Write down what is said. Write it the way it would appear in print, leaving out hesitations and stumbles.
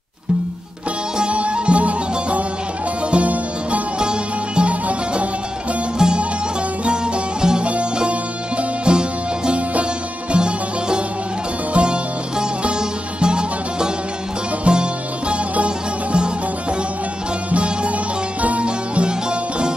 (no speech)